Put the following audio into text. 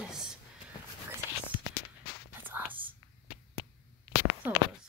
This. Look at this. That's us. Some of us.